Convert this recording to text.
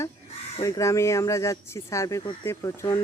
ওই গ্রামে আমরা যাচ্ছি সার্ভে করতে। প্রচণ্ড।